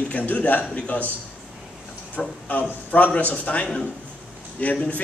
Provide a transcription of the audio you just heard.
You can do that because progress of time, and they have been.